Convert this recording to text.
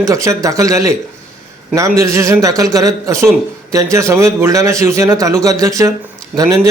कक्षात दाखल झाले. नामनिर्देशन दाखल करत असून त्यांच्या समेत बुलढाणा शिवसेना तालुकाध्यक्ष धनंजय.